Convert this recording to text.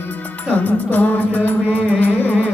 ಸಂತೋಷವೇ.